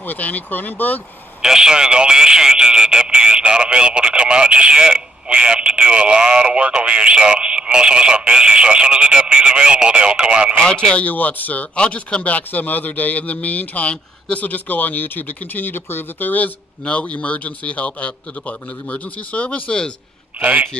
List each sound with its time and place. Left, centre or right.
0.0 s a man's voice: left
1.4 s speech: centre
10.6 s speech: centre
11.0 s a man's voice: left
11.7 s a man's voice: left
16.8 s a man's voice: left
20.3 s a man's voice: right